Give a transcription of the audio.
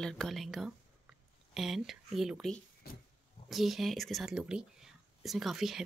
Colour का lehenga and ये लुगड़ी, ये है इसके साथ लुगड़ी, इसमें काफ़ी।